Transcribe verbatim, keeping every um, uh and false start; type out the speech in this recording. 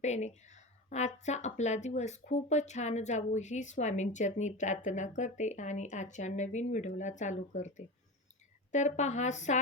कृपेने आजचा आपला दिवस खूपच छान जावो ही स्वामींचरणी प्रार्थना करते आणि आजच्या नवीन व्हिडिओला चालू करते. तर पहा, सात.